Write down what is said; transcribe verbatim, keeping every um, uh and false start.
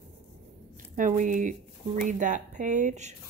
And we read that page.